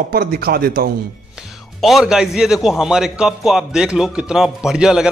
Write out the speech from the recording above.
Proper दिखा देता हूं। और गाइज ये देखो हमारे कप को आप देख लो कितना बढ़िया लग रहा है।